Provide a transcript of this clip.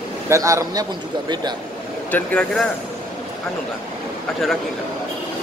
Dan armnya pun juga beda. Dan kira-kira anu nggak? Ada lagi nggak?